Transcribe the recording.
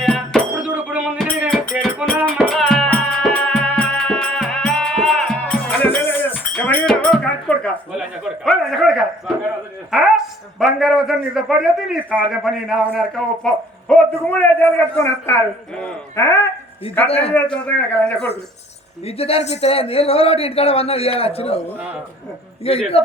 ఇప్పుడు చూడు, గుడి ముందు కనుక చేరుకున్నామా. అలే, అలే, అలే, ఎవరి ఓ గాడి కొడుకా? ఓ లంజ కొడుకా? ఓ లంజ కొడుకా? ఆ? బంగారం వద్ద నీ పడి నీ తాడదే పని నా నరక పొద్దుకు మూడు ఏజాలు కట్టుకొని వస్తారు. ఆ? కట్టం చేస్తా లంజ కొడుకులు. ఇజ్జత అనిపిస్తే నేను రోజు ఇంటికాడ వన్నా, ఇవాళ వచ్చినావు. ఇక ఇంట్లో.